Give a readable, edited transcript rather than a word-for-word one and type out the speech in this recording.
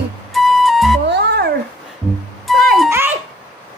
4, 5. Ay!